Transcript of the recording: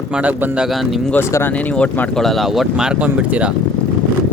ಮಾಡೋಕ್ಕೆ ಬಂದಾಗ ನಿಮಗೋಸ್ಕರನೇ ನೀವು ವೋಟ್ ಮಾಡ್ಕೊಳ್ಳಲ್ಲ, ವೋಟ್ ಮಾರ್ಕೊಂಡ್ಬಿಡ್ತೀರಾ.